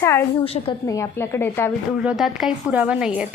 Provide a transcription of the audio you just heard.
आळ घेऊ शकत नाही, आपल्याकडे त्या विरोधात काही पुरावा नाही आहे.